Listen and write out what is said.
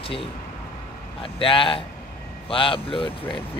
I died, 5 blood transfusions.